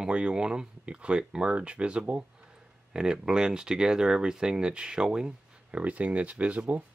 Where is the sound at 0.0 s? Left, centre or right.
Centre.